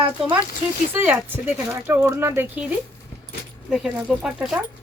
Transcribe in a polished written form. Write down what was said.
তোমার থ্রি পিসে যাচ্ছে। দেখে নাও, একটা ওড়না দেখিয়ে দিই, দেখে নাও দোপাট্টাটা।